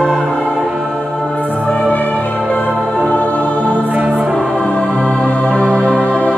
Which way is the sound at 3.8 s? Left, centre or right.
Right.